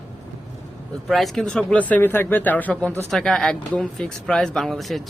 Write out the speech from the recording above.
Price কিন্তু সবগুলো সেমই থাকবে, 1350 টাকা, একদম ফিক্সড প্রাইস। বাংলাদেশের।